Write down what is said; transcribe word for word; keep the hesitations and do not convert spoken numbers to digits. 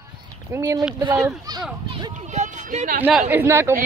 Give me a link below. Oh, No, it's not gonna be.